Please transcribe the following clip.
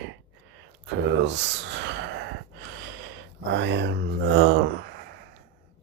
Because I am.